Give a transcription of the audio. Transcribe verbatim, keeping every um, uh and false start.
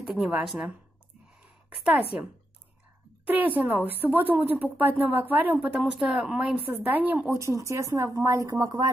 Это не важно. Кстати, третья новость. В субботу мы будем покупать новый аквариум, потому что моим созданием очень тесно в маленьком аквариуме.